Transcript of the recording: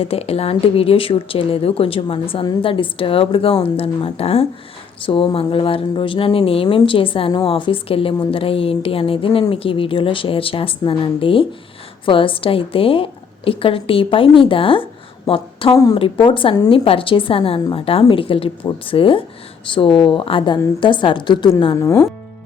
అయితే ఎలాంటి video shoot చేయలేదు, కొంచెం మనసు అంతా డిస్టర్బ్డ్గా ఉందన్నమాట. సో మంగళవారం రోజున నేను ఏమేం చేశాను ఆఫీస్కి వెళ్ళే ముందర ఏంటి అనేది నేను మీకు ఈ వీడియోలో షేర్ చేస్తున్నానండి. ఫస్ట్ అయితే ఇక్కడ టీపై మీద మొత్తం రిపోర్ట్స్ అన్నీ పరిచేసాను అనమాట, medical reports. So అదంతా సర్దుతున్నాను.